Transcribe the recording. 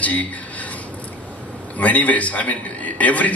Many ways. I mean, every.